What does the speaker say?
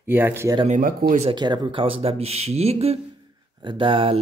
E aqui era a mesma coisa, aqui era por causa da bexiga, da